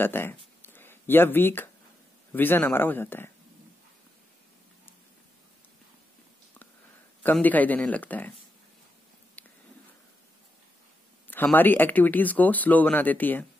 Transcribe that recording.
जाता है या वीक विजन हमारा हो जाता है, कम दिखाई देने लगता है। हमारी एक्टिविटीज को स्लो बना देती है।